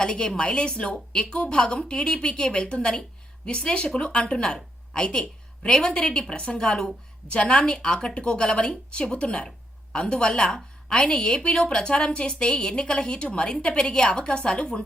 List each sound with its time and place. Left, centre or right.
0.0 s a woman's voice: left
6.1 s a woman's voice: left